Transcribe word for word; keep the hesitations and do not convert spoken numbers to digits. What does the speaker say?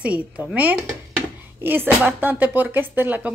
Miren, hice bastante porque esta es la comida.